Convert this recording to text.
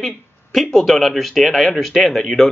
people don't understand. I understand that you don't